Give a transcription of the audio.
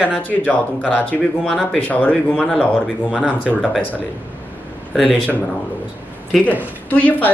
कहना चाहिए जाओ तुम कराची भी घुमाना, पेशावर भी घुमाना, लाहौर भी घुमाना, हमसे उल्टा पैसा ले लो, रिलेशन बनाओ उन लोगों से, ठीक है। तो ये।